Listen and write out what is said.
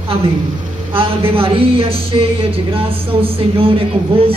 Amém. Ave Maria, cheia de graça, o Senhor é convosco.